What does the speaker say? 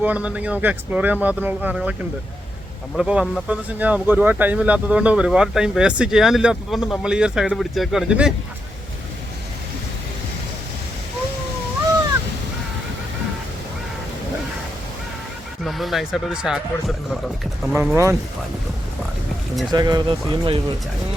പോകണമെന്നുണ്ടെങ്കിൽ നമുക്ക് എക്സ്പ്ലോർ ചെയ്യാൻ മാത്രമുള്ള സാധനങ്ങളൊക്കെ ഉണ്ട്. നമ്മളിപ്പോൾ വന്നപ്പോൾ എന്ന് വെച്ച് കഴിഞ്ഞാൽ നമുക്ക് ഒരുപാട് ടൈം ഇല്ലാത്തതുകൊണ്ട്, ഒരുപാട് ടൈം വേസ്റ്റ് ചെയ്യാനില്ലാത്തതുകൊണ്ട് നമ്മൾ ഈ ഒരു സൈഡ് പിടിച്ചേക്കാണ്. ജിമ്മി, നമ്മൾ നൈസായിട്ട് ഒരു ഷാക്ക് പിടിച്ചിട്ടുണ്ട് കേട്ടോ. നമ്മൾ നിമിഷമൊക്കെ വെറുതെ സീൻ വൈബ്.